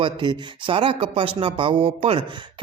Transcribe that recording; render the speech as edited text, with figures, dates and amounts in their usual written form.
હોવાથી સારા કપાસના ભાવો પણ.